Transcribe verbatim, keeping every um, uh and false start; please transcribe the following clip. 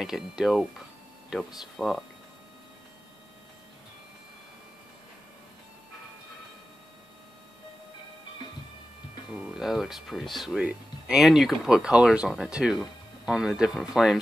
Make it dope. Dope as fuck. Ooh, that looks pretty sweet. And you can put colors on it too, on the different flames.